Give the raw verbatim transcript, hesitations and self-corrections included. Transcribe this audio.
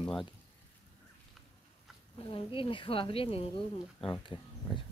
Wake. Wengine kuwaambia ni ngumu. Okay.